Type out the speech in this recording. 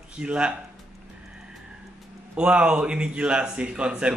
Gila. Wow, ini gila sih konsepnya.